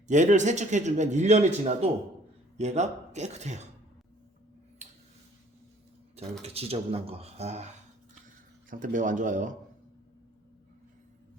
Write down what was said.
얘를 세척해주면 1년이 지나도 얘가 깨끗해요. 자, 이렇게 지저분한 거. 아, 상태 매우 안 좋아요.